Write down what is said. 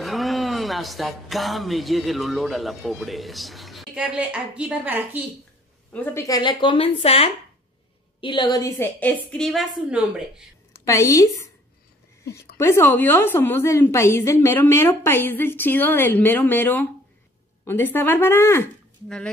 Hasta acá me llega el olor a la pobreza. Picarle aquí, Bárbara, aquí. Vamos a picarle a comenzar. Y luego dice, escriba su nombre. País. Pues obvio, somos del país del mero mero, país del chido, del mero mero. ¿Dónde está Bárbara? No le